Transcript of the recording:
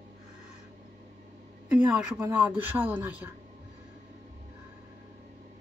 Я, чтобы она дышала нахер.